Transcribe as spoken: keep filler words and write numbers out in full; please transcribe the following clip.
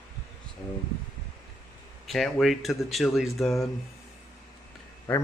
So can't wait till the chili's done.